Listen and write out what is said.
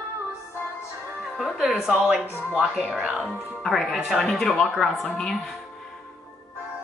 They're just all like just walking around. All right, guys, so I need you to walk around Sunghee.